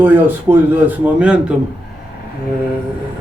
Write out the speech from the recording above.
Я, воспользуясь моментом,